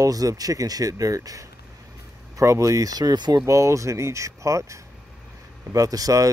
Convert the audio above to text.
Balls of chickenshit dirt. Probably 3 or 4 balls in each pot, about the size